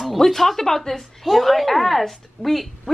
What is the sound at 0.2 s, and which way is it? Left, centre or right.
Speech, centre.